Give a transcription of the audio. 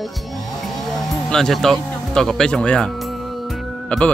No ntshe tau 13 xyoos li.